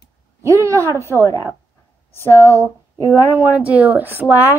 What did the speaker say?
You don't know how to fill it out. So you're going to want to do